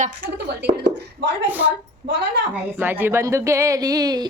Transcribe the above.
माझी बंदूक गेली.